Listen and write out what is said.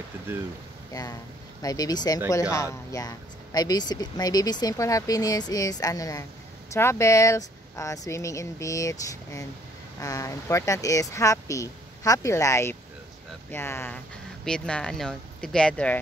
To do. Yeah. My baby simple Thank God. Ha. Yeah. My baby simple happiness is ano na, travels, swimming in beach, and important is happy, happy life. Yes, happy. Yeah. With my ano, together.